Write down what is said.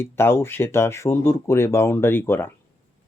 তাও সেটা সুন্দর করে বাউন্ডারি করা।